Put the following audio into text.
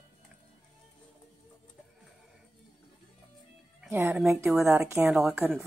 Yeah, I had to make do without a candle. I couldn't